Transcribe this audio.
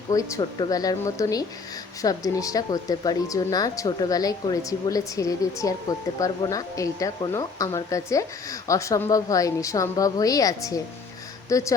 ওই ছোট্টবেলার মতনই সব জিনিসটা করতে পারি, যে না ছোটোবেলায় করেছি বলে ছেড়ে দিয়েছি আর করতে পারবো না, এইটা কোনো আমার কাছে অসম্ভব হয়নি, সম্ভব হয়েই আছে। তো।